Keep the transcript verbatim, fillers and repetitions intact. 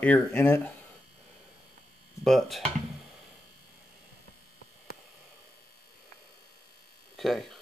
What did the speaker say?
Air in it, but okay.